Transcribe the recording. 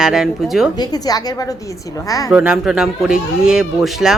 নারায়ণ পুজো। দেখেছি, আগের বারও দিয়েছিল। হ্যাঁ, প্রণাম টনাম করে গিয়ে বসলাম।